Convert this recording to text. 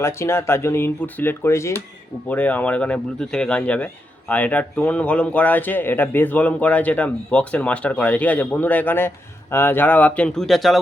চালাচ্ছি না, তার জন্য ইনপুট সিলেক্ট করেছি। উপরে আমার এখানে ব্লুটুথ থেকে গান যাবে। আর এটা টোন ভলিউম করা আছে, এটা বেস ভলিউম করা আছে, এটা বক্সের মাস্টার করা আছে, ঠিক আছে বন্ধুরা। এখানে যারা ভাবছেন টুইটার চালাবো।